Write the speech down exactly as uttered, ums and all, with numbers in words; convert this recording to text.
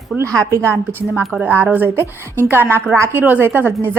Full హ్యాపీగా అనిపించింది మాకు ఆ రోజు అయితే. ఇంకా నాకు రాఖీ రోజు అయితే అసలు నిజంగా.